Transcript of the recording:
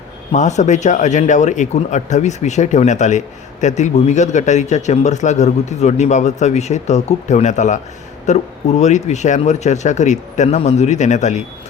महासभेच्या अजेंड्यावर एकूण 28 विषय ठेवण्यात आले. त्यातील भूमिगत गटारीच्या चेंबर्सला घरगुती जोडणीबाबतचा विषय तहकूब ठेवण्यात आला, तर उर्वरित विषयांवर चर्चा करीत त्यांना मंजुरी देण्यात आली.